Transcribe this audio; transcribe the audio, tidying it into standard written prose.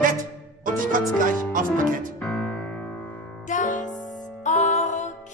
Nett. Und ich kotz gleich aufs Parkett. Das.